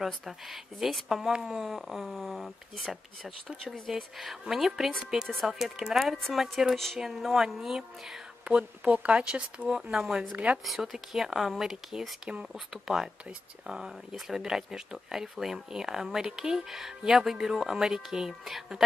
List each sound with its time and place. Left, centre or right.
0.0 s speech: centre
8.5 s speech: right; by 10.2 s centre
10.3 s speech: right
10.6 s speech: centre